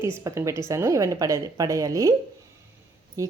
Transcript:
తీసి పక్కన పెట్టేశాను. ఇవన్నీ పడేయాలి. ఈ